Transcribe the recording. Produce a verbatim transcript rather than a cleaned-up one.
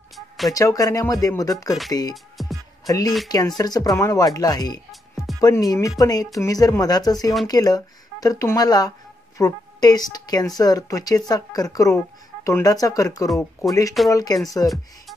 बचाव करण्यामध्ये मदत करते. हल्ली कॅन्सरचं प्रमाण वाढलं आहे, पण नियमितपणे तुम्ही जर मधाचं सेवन केलं तर तुम्हाला प्रोस्टेट कॅन्सर, त्वचेचा कर्करोग, तोंडाचा कर्करोग, कोलेस्टेरॉल कॅन्सर.